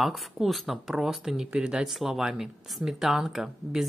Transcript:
Так вкусно, просто не передать словами. Сметанка без